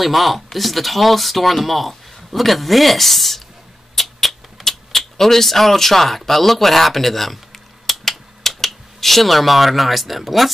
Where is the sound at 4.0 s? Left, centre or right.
Centre.